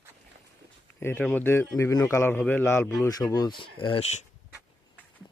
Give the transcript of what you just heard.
এটার মধ্যে বিভিন্ন কালার হবে, লাল, ব্লু, সবুজ, অ্যাশ।